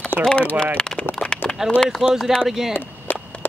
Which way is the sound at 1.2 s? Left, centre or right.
Centre.